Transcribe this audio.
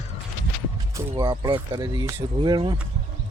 તો આપણે અત્યારે જઈએ છીએ રૂવેણમાં.